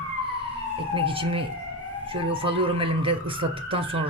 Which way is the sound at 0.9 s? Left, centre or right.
Centre.